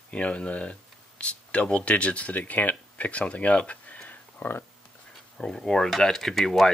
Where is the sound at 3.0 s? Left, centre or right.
Left.